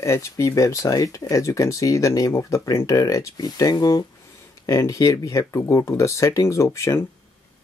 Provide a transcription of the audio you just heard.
HP website. As you can see, the name of the printer HP Tango, and here we have to go to the settings option.